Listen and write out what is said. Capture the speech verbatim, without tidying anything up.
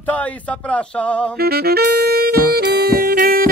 Tutaj zapraszam.